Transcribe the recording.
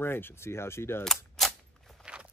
Range and see how she does.